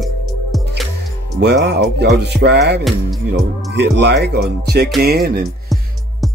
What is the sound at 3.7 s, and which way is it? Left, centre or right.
Speech, right.